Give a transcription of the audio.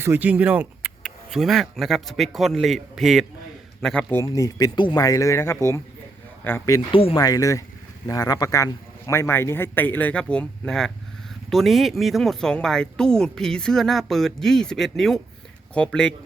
สวยจริงพี่น้อง สวยมากนะครับสเปคคอนเลเพจ นะครับผมนี่เป็นตู้ใหม่เลยนะครับผม เป็นตู้ใหม่เลยนะรับประกันใหม่ๆนี่ให้เตะเลยครับผมนะฮะ ตัวนี้มีทั้งหมด 2 ใบตู้ผีเสื้อหน้าเปิด 21 นิ้ว ขอบเหล็ก